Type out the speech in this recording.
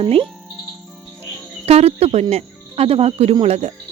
നന്ദി. കറുത്ത പൊന്ന് അഥവാ കുരുമുളക്.